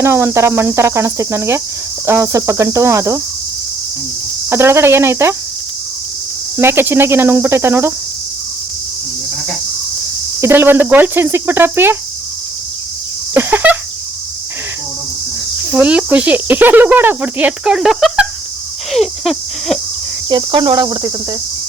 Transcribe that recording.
ಏನೋ ಒಂಥರ ಮಣ್ಣು ಥರ ಕಾಣಿಸ್ತೈತೆ ನನಗೆ. ಸ್ವಲ್ಪ ಗಂಟು ಅದು. ಅದ್ರೊಳಗಡೆ ಏನೈತೆ? ಮೇಕೆ ಚಿನ್ನಾಗಿನ ನುಂಗ್ಬಿಟ್ಟೈತ ನೋಡು. ಇದ್ರಲ್ಲಿ ಒಂದು ಗೋಲ್ಡ್ ಚೈನ್ ಸಿಕ್ಬಿಟ್ರಪ್ಪಿ, ಫುಲ್ ಖುಷಿ. ಎಲ್ಲಿ ಓಡಾಕ್ಬಿಡ್ತಿ? ಎತ್ಕೊಂಡು ಎತ್ಕೊಂಡು ಓಡಾಕ್ಬಿಡ್ತೈತಂತೆ.